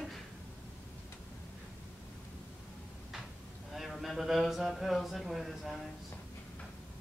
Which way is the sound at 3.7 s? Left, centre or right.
Centre.